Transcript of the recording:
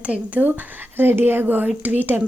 ತೆಗೆದು ರೆಡಿಯಾಗಿ ಹೊರಟ್ವಿ.